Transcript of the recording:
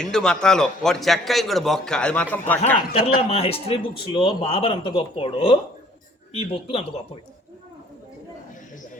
రెండు మతాలు, వాడు చెక్క ఇంకోటి బొక్క, అది మాత్రం పక్క. అంటారులా మా హిస్టరీ బుక్స్ లో బాబర్ అంత గొప్పోడు, ఈ బుక్లు అంత గొప్పవి.